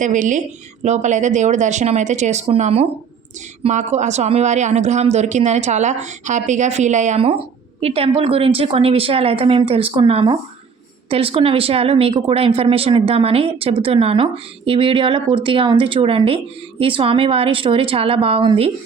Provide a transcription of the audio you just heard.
వెళ్ళి లోపలైతే దేవుడి దర్శనం అయితే చేసుకున్నాము. మాకు ఆ స్వామివారి అనుగ్రహం దొరికిందని చాలా హ్యాపీగా ఫీల్ అయ్యాము. ఈ టెంపుల్ గురించి కొన్ని విషయాలు అయితే మేము తెలుసుకున్నాము. తెలుసుకున్న విషయాలు మీకు కూడా ఇన్ఫర్మేషన్ ఇద్దామని చెబుతున్నాను. ఈ వీడియోలో పూర్తిగా ఉంది, చూడండి. ఈ స్వామివారి స్టోరీ చాలా బాగుంది.